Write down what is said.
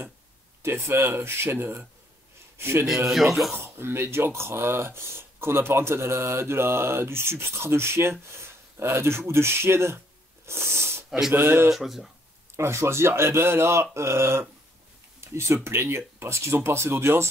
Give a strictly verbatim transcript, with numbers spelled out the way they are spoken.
T F un, chaîne, chaîne euh, Médiocre. médiocre, médiocre, euh, qu'on apparente de la, de la, du substrat de chien, euh, de, ou de chienne. Eh À choisir, ben, à choisir. À choisir, et ben là, euh, ils se plaignent parce qu'ils ont pas assez d'audience.